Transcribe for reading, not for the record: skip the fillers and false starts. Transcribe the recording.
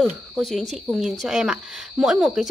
Cô chú anh chị cùng nhìn cho em ạ. Mỗi một cái.